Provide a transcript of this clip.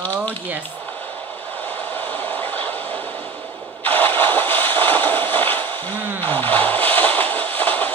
Oh, yes.